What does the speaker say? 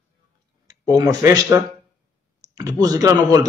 Pa uma festa. Dipus di kila no volta.